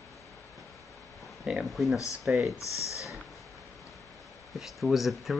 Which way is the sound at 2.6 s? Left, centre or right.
Left.